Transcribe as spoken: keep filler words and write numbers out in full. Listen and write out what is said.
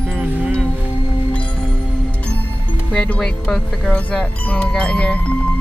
Mm-hmm. We had to wake both the girls up when we got here.